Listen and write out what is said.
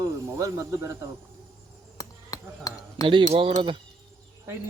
Mobile ಮೊದಲು ಬೇರೆ ತಗೋಬೇಕು. ನಡಿ, ಹೋಗ್ಬರೋದು.